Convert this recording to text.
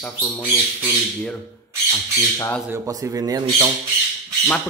Tá formando uns formigueiros aqui em casa. Eu passei veneno, então. Mas por